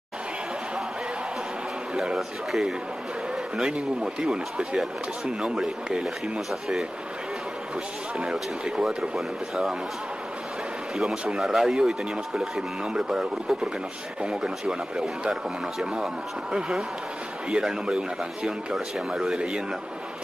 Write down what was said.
La verdad es que no hay ningún motivo en especial. Es un nombre que elegimos hace, pues en el 84, cuando empezábamos. Íbamos a una radio y teníamos que elegir un nombre para el grupo porque supongo que nos iban a preguntar cómo nos llamábamos, ¿no? Y era el nombre de una canción que ahora se llama Héroe de Leyenda.